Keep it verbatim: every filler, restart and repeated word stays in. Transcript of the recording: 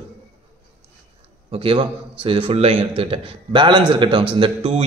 ஓகேவா? ஸோ இது ஃபுல்லாக இங்கே எடுத்துக்கிட்டேன். பேலன்ஸ் இருக்க டேர்ம்ஸ் இந்த டூ.